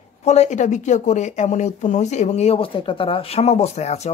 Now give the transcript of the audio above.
ফলে এটা বিক্রিয়া করে অ্যামোনিয়া উৎপন্ন হয়েছে এবং এই অবস্থায় একটা তারা সাম্যাবস্থায় আছে।